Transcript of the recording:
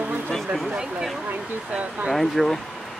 Thank you, sir. Thank you.